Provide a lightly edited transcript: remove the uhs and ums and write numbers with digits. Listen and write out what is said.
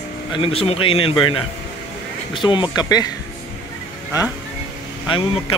Anong gusto mong kainin, Berna? Gusto mo magkape? Ha? Ayaw mo magkape?